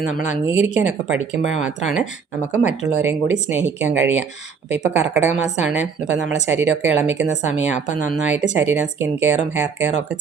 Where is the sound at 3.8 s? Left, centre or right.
Centre.